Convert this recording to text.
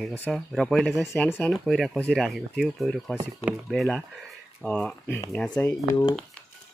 छ। र पहिला चाहिँ सानो सानो पहिरा खसिराखेको थियो। पहिरो खसेको बेला यहाँ चाहिँ यो।